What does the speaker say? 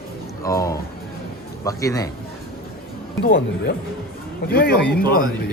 어, 맞긴 해. 인도 왔는데요? 태영이 형 인도 왔는데.